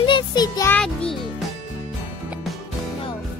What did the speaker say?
To see Daddy. No.